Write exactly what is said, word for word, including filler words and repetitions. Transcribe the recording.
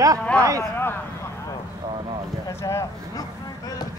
Yeah, nice. Oh no, yeah.